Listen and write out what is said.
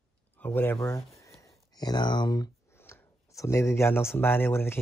Or whatever. And so maybe if y'all know somebody or whatever.